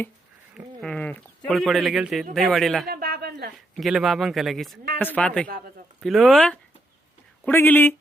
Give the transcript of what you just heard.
कोळपडेला गेलते दहीवाडीला. गेले बाबांका लगेच. कस पाहत आहे पिलो? कुठे गेली?